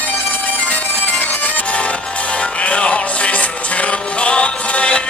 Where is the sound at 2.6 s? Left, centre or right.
Left.